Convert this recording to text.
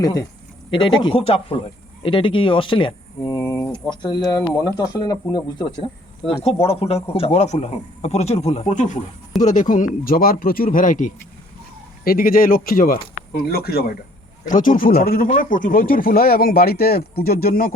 এতে এটা কি? খুব চাপ ফুল হয়। এটা কি অস্ট্রেলিয়ান? অস্ট্রেলিয়ান মনে হচ্ছে, অস্ট্রেলিয়ান না পুনে বুঝতে পারছি না, কিন্তু খুব বড় ফুলটা হয়, খুব বড় ফুল হয়, প্রচুর ফুল হয়। প্রচুর ফুল হয়। বন্ধুরা দেখুন জবার প্রচুর ভ্যারাইটি। এইদিকে যে লক্ষ্মী জবা। লক্ষ্মী জবা এটা। প্রচুর ফুল হয়। ছোট ছোট ফুল হয়, প্রচুর প্রচুর ফুল হয় এবং বাড়িতে পুজোর জন্য।